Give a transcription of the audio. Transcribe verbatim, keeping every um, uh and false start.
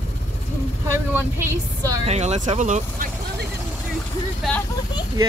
Home in one piece, so... Hang on, let's have a look. I clearly didn't do too badly. Yeah.